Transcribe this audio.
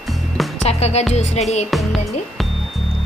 చక్కగా juice ready అయిపోయిందండి.